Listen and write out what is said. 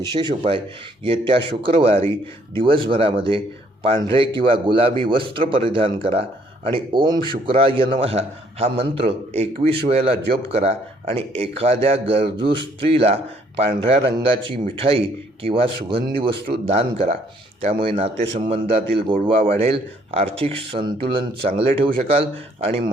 विशेष उपाय, येत्या शुक्रवारी दिवसभरामध्ये पांढरे किंवा गुलाबी वस्त्र परिधान करा आणि ओम शुक्राय नमः हा मंत्र 21 वेळेला जप करा आणि एखाद्या गरजू स्त्रीला पांढऱ्या रंगाची मिठाई किंवा सुगंधी वस्तू दान करा. त्यामुळे नातेसंबंधातील गोडवा वाढेल, आर्थिक संतुलन चांगले ठेवू शकाल आणि.